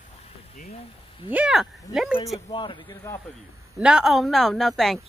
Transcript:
Again? Yeah. Let me spray with water to get it off of you. No, oh no, no, thank